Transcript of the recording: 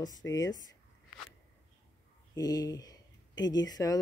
Vocês. E edição.